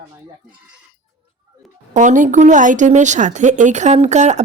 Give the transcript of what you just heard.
অনেকগুলো আইটেমের সাথে এখানকার।